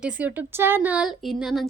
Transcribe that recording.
Is YouTube channel. ಇನ್ನು ನನ್ನ.